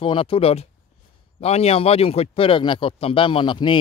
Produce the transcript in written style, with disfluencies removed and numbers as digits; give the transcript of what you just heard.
Volna, tudod? De annyian vagyunk, hogy pörögnek ottan, benn vannak.